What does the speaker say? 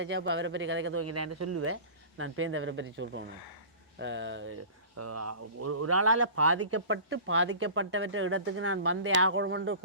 இப்போ அவரை பற்றி கதைக்க துவங்கிட்டேன்னு சொல்லுவேன். நான் பேருந்து அவரை பற்றி சொல்கிறேன். ஒரு ஆளால் பாதிக்கப்பட்டவற்ற இடத்துக்கு நான் வந்தே ஆகணும் என்று.